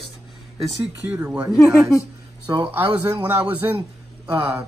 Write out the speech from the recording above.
Is he cute or what, you guys? So when I was in